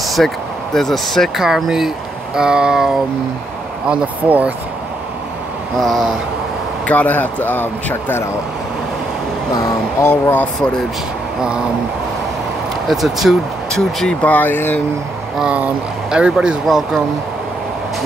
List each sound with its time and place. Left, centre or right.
0.0 s a sound: centre
0.7 s speech: centre
5.8 s speech: centre
6.9 s a man's voice: left
10.0 s a man's voice: left
12.8 s speech: centre
14.2 s a man's voice: left
15.3 s speech: centre